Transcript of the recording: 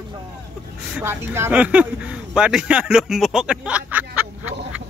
Patinya Lombok ini. Patinya Lombok. Ini patinya Lombok.